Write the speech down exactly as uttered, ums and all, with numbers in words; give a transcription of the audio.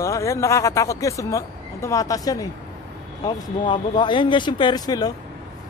Ayan, nakakatakot guys. Suma tumataas yan eh. Tapos bumababa. Ayan guys yung Ferris wheel oh.